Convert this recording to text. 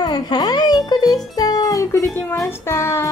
はい、いい子でした。よくできました。